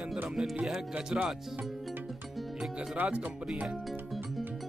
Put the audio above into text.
अंदर हमने लिया है गजराज, एक गजराज कंपनी है।